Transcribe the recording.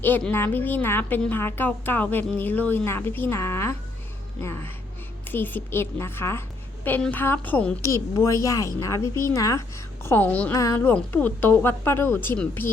1นะพี่ๆนะ เป็นพระเก่าๆแบบนี้เลยนะพี่ๆนะ นะ41นะคะ เป็นพระผงกีบบัวใหญ่นะพี่ๆนะ ของหลวงปู่โตวัดประดู่ฉิมพี